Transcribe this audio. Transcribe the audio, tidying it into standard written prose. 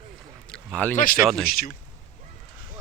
Wali nie chce odejść. Puścił.